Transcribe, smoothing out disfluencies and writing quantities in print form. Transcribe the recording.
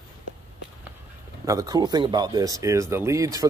Now the cool thing about this is the leads for